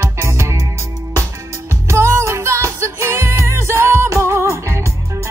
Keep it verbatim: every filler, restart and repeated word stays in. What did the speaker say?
For a thousand years or more.